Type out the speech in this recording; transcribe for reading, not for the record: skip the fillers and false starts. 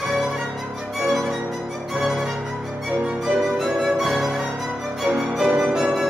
(no speech)